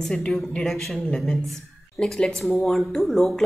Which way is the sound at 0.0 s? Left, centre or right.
Centre.